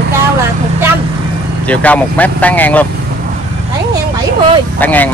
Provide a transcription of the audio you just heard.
Cao là 100. Chiều cao 1 m, tán ngang luôn. Tán ngang 70. Tán ngang.